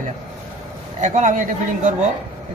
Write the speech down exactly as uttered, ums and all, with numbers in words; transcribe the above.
এখন আমি এটা ফিটিং করব।